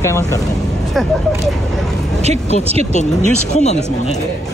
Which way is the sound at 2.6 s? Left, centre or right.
Right.